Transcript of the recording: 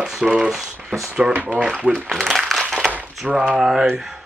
Sauce. Let's start off with the dry.